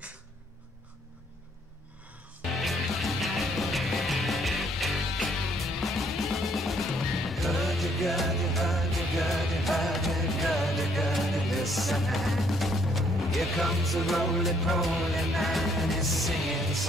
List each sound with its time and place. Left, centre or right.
2.6 s music: centre